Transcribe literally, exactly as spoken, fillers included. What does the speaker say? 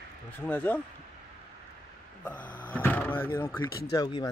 엄청나죠? 아, 여기는 긁힌 자국이 많.